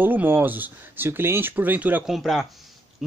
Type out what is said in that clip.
Volumosos. Se o cliente porventura comprar